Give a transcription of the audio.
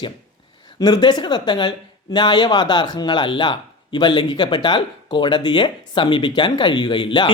നിർദ്ദേശക തത്വങ്ങൾ ന്യായവാദാർഹങ്ങളല്ല. ഇവ ലംഘിക്കപ്പെട്ടാൽ കോടതിയെ സമീപിക്കാൻ കഴിയുകയില്ല.